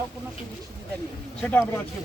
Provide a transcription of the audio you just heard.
কোনো সুযোগ সুবিধা নেই। সেটা আমরা আজকে।